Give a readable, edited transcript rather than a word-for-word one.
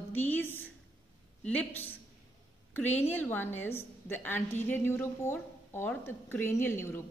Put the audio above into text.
These lips, cranial one is the anterior neuropore or the cranial neuropore.